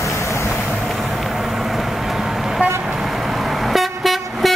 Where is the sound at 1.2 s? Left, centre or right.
Centre.